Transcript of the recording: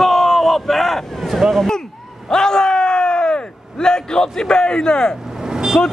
Kom op, hè! Allee! Lekker op die benen! Goed.